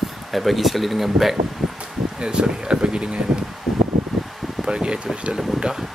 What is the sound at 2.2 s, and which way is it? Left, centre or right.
Speech, right.